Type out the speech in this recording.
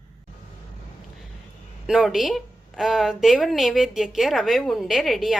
ನೋಡಿ, ದೇವರ ನೈವೇದ್ಯಕ್ಕೆ ರವೆ ಉಂಡೆ ರೆಡಿ.